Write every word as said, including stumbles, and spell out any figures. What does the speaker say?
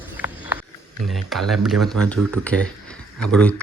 ને કાલે વિડીયોમાં તમે જોયું હતું કે આ બધું.